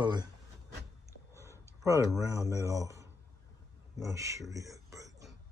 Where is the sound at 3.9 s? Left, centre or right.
Centre.